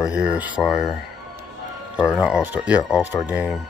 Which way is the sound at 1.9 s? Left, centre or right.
Centre.